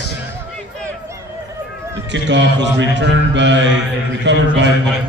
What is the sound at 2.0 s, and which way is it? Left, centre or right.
A man's voice, right.